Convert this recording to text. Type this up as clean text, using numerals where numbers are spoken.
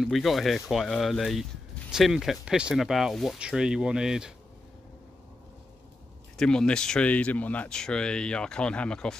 We got here quite early. Tim kept pissing about what tree he wanted. Didn't want this tree, didn't want that tree. I can't hammock off